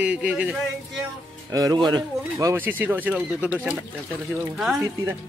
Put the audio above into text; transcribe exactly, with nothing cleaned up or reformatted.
Cái cái, cái... Ờ đúng rồi. Vâng, xin xin lỗi, xin lỗi, tôi tôi được xem xem xem xin lỗi, tí tí đây.